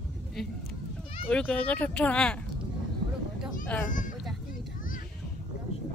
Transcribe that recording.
Ừ. Ủa, có trò à. Ờ.